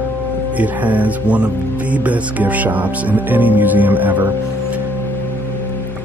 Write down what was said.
It has one of the best gift shops in any museum ever.